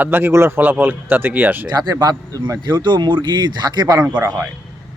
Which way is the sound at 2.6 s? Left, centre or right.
Right.